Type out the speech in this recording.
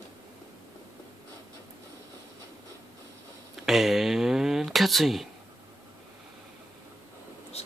And cutscene.